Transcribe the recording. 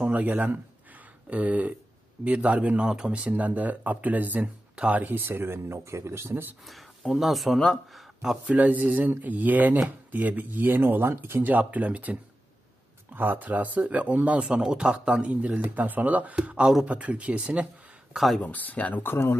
Sonra gelen bir darbenin anatomisinden de Abdülaziz'in tarihi serüvenini okuyabilirsiniz. Ondan sonra Abdülaziz'in yeğeni diye bir yeğeni olan 2. Abdülhamit'in hatırası ve ondan sonra o tahttan indirildikten sonra da Avrupa Türkiye'sini kaybımız. Yani bu kronoloji.